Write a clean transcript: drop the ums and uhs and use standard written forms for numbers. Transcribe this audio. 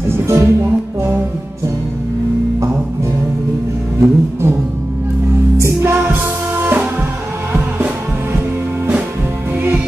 As I feel like falling down, I'll carry you home tonight.